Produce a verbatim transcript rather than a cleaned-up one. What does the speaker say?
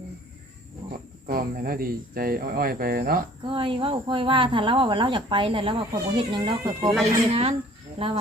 ก็ก็ไม่น่าดีใจอ้อยๆไปเนาะ ค่อยเว้าค่อยว่าถ้าเราว่าเราอยากไปแล้วเราว่าข่อยบ่เฮ็ดหยังดอกข่อยขอไปทำงานเรา